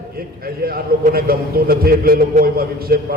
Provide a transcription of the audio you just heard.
એક અહીંયા આ લોકોને ગમતું નથી એટલે લોકો એમાં વિક્ષેપ.